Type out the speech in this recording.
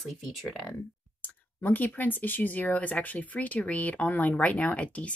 Featured in. Monkey Prince issue 0 is actually free to read online right now at DC.